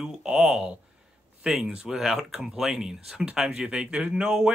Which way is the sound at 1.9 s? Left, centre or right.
Centre.